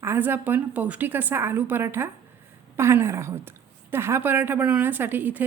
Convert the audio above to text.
आज आपण पौष्टिक असा आलू पराठा पाहणार आहोत. तर हा पराठा बनवण्यासाठी इथे